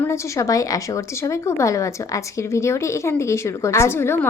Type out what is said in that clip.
কেমন আছো সবাই? আশা করছি সবাই খুব ভালো আছো। আজকের ভিডিওটি এখান থেকেই শুরু করছি। আজ হলো।